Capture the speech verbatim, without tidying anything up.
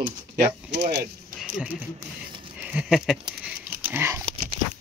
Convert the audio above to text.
Yeah. Yep, go ahead.